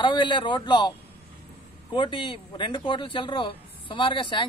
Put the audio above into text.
వెళ్ళే రోడ్లో 2 కోట్ల చిల్లర సుమారుగా శాంక్షన్.